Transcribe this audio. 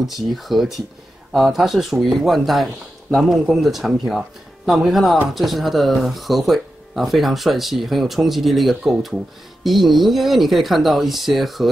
集合体啊，它是属于万代南梦宫的产品啊。那我们可以看到啊，这是它的合绘啊，非常帅气，很有冲击力的一个构图。隐隐约约你可以看到一些合。